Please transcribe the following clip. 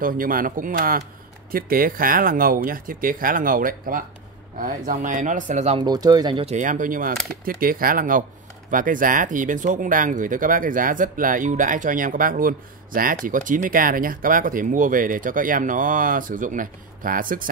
Thôi, nhưng mà nó cũng thiết kế khá là ngầu nhá, thiết kế khá là ngầu đấy các bạn. Đấy, dòng này nó sẽ là dòng đồ chơi dành cho trẻ em thôi, nhưng mà thiết kế khá là ngầu. Và cái giá thì bên shop cũng đang gửi tới các bác cái giá rất là ưu đãi cho anh em các bác luôn. Giá chỉ có 90k thôi nhá. Các bác có thể mua về để cho các em nó sử dụng này, thỏa sức.